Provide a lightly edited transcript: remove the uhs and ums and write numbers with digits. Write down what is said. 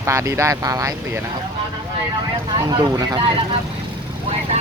ตาดีได้ตาร้ายเสียนะครับ ต้องดูนะครับผม